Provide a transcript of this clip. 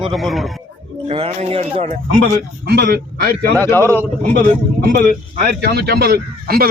150 രൂപ. വേണമെങ്കിൽ എടുത്തോട്ടെ. 50 50 1450 50 50 1450 50.